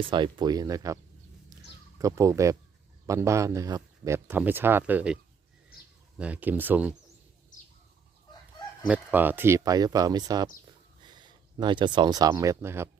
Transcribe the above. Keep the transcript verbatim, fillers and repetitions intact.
ใส่ปุ๋ยนะครับ ก็ปลูกแบบบ้านๆนะครับ แบบธรรมชาติเลย นะกิมซุง เม็ดกว่าถี่ไปหรือเปล่าไม่ทราบ น่าจะสองสามเม็ดนะครับ